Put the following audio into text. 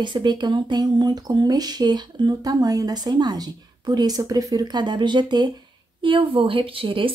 Perceber que eu não tenho muito como mexer no tamanho dessa imagem. Por isso, eu prefiro KWGT e eu vou repetir esse